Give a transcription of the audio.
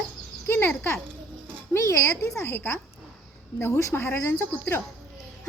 की नरकात? मी ययातीच आहे का? नहुष महाराजांचा पुत्र?